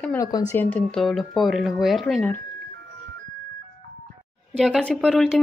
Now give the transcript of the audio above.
Que me lo consienten todos los pobres, los voy a arruinar. Ya casi por último.